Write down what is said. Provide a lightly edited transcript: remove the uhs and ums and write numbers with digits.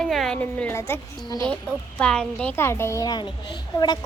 ഞാനെന്നുള്ളത് എന്റെ ഉപ്പാന്റെ കടയിലാണ്. ഇവിടെ.